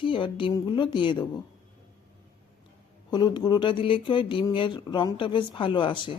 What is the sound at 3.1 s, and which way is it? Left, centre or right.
Speech, centre.